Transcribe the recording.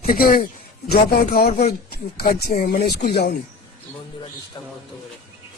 থেকে drop out হওয়ার পর কাজ মানে স্কুল যাওনি? বন্ধুরা ডিস্টার্ব করতো বলে।